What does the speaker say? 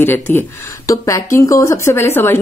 रहती है। तो पैकिंग को सबसे पहले समझना।